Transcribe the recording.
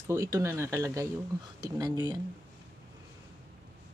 Ko, ito na nakalagay oh. Tingnan nyo yan.